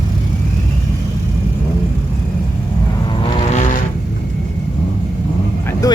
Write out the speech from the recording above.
Nei, da.